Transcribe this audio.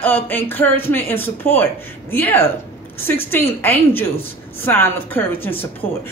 Of encouragement and support. Yeah, 16 angels, sign of courage and support.